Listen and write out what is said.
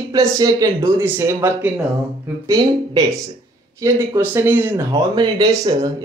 Plus A can do the same work in 15 days. Here the question is, in how many days